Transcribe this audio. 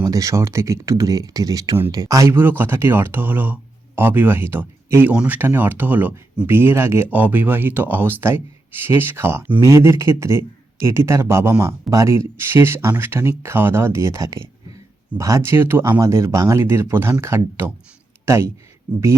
আমাদের শহর থেকে একটু দূরে একটি রেস্টুরেন্টে। আইবুড়ো কথাটির অর্থ হলো অবিবাহিত। এই অনুষ্ঠানের অর্থ হলো বিয়ের আগে অবিবাহিত অবস্থায় শেষ খাওয়া। মেয়েদের ক্ষেত্রে এটি তার বাবা মা বাড়ির শেষ আনুষ্ঠানিক খাওয়া দাওয়া দিয়ে থাকে। ভাত যেহেতু আমাদের বাঙালিদের প্রধান খাদ্য, তাই বিয়ে।